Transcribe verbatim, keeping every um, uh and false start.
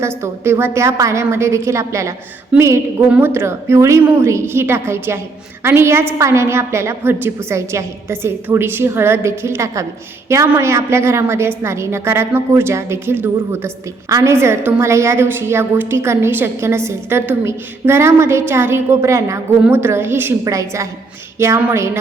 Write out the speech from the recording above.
असतो तेव्हा त्या पाण्यामध्ये देखील आपल्याला मीठ, गोमूत्र, पिवळी मोहरी ही टाकायची आहे आणि याच पाण्याने आपल्याला फरशी पुसायची आहे. तसेच थोडीशी हळद देखील टाकावी. यामुळे आपल्या घरामध्ये असणारी नकारात्मक ऊर्जा देखील दूर होत असते. आणि जर तुम्हाला या दिवशी या गोष्टी करणे शक्य नसेल तर तुम्ही घरामध्ये चारही कोपऱ्यांना गोमूत्र हे शिंपडायचं आहे. यामुळे.